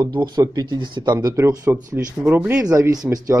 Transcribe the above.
От 250 там, до 300 с лишним рублей, в зависимости